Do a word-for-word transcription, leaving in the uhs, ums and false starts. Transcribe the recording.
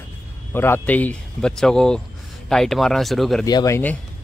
और आते ही बच्चों को टाइट मारना शुरू कर दिया भाई ने।